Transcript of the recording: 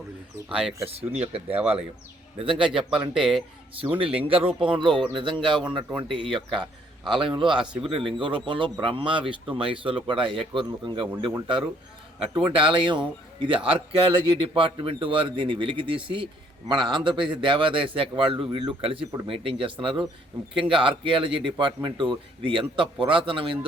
ఆ యొక్క శివుని యొక్క దేవాలయం. నిజంగా చెప్పాలంటే శివుని లింగ రూపంలో నిజంగా ఉన్నటువంటి ఈ యొక్క ఆలయంలో ఆ శివుని లింగ రూపంలో బ్రహ్మ, విష్ణు, మహేశ్వరులు కూడా ఏకోన్ముఖంగా ఉండి ఉంటారు. అటువంటి ఆలయం ఇది. ఆర్కియాలజీ డిపార్ట్మెంట్ వారు దీన్ని వెలికితీసి మన ఆంధ్రప్రదేశ్ దేవాదాయ శాఖ వాళ్ళు వీళ్ళు కలిసి ఇప్పుడు మెయింటైన్ చేస్తున్నారు. ముఖ్యంగా ఆర్కియాలజీ డిపార్ట్మెంటు ఇది ఎంత పురాతనమైందో.